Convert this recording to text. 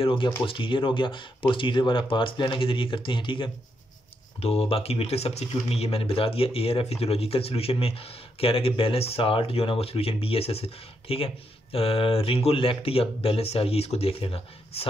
हो गया, पोस्टीरियर हो गया, पोस्टीरियर वाला पार्स प्लाना के ज़रिए करते हैं, ठीक है। तो बाकी विट्रस सब्स्टिट्यूट में ये मैंने बता दिया। एयर है फिजियोलॉजिकल सोल्यूशन में कह रहा है कि बैलेंस साल्ट जो है ना वो सोल्यूशन BSS, ठीक है। रिंगोलैक्ट या बैलेंस साल्ट, ये इसको देख लेना।